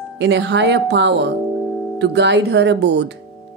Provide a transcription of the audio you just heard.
in a higher power to guide her abode.